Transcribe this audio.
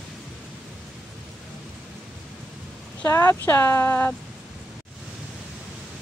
Shop, shop.